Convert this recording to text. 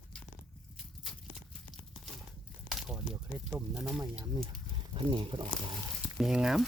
ก่อเดียวก็ได้ต้มนะหน่อไม้ยามนี่ ขะแหนงเพิ่นออกหลาย นี่งาม